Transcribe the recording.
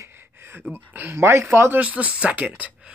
Mike Father's the second.